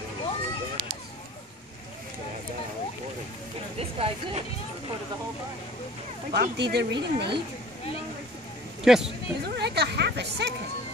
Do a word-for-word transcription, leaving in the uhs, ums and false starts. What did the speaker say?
This guy too recorded the whole thing. Bob did the really neat. Yes. It's only like a half a second.